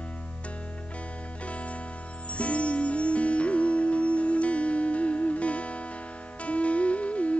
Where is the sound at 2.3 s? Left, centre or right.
Left.